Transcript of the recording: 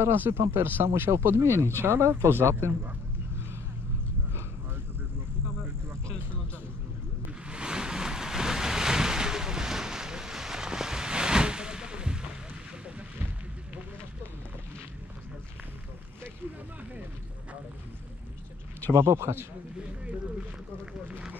Razy pampersa musiał podmienić, ale poza tym. Trzeba popchać.